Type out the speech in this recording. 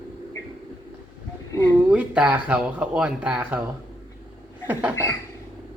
อุ้ยตาเขา เขาอ้อนตาเขา